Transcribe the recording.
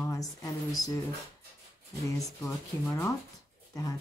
Az előző részből kimaradt, tehát.